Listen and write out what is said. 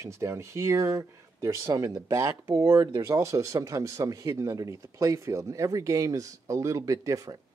Down here, there's some in the backboard. There's also sometimes some hidden underneath the playfield, and every game is a little bit different.